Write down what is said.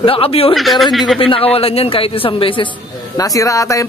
Naka-viewing pero hindi ko pinakawalan yan kahit isang beses. Nasira ata yung